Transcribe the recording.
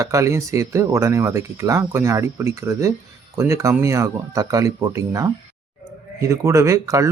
தக்காளியும் சேர்த்து உடனே வதக்கிக்கலாம். கொஞ்சம் அடி பிடிக்கிறது கொஞ்சம் கம்மியாகும் தக்காளி போட்டிங்கன்னா. இது கூடவே கல்.